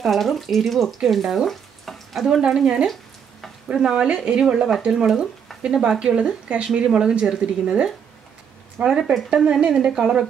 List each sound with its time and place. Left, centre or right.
0.0 s speech: centre
2.4 s speech: centre
8.8 s speech: right
9.3 s speech: centre